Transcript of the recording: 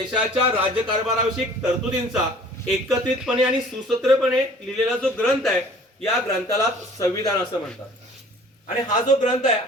देशाच्या राज्यकारभाराविषयी तरतुदींचा एकत्रितपणे आणि सुसूत्रपणे लिहिलेला जो ग्रंथ आहे, या ग्रंथाला संविधान असं म्हणतात. आणि हा जो ग्रंथ आहे.